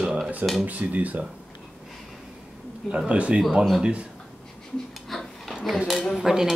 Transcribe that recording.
I seldom see this. I thought you say it born like this. 49.